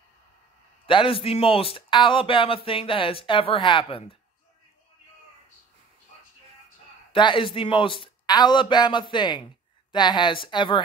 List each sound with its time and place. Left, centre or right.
0.8 s speech: left
7.1 s speech: left